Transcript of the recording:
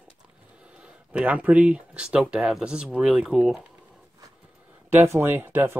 But yeah, I'm pretty stoked to have this. This is really cool. Definitely, definitely.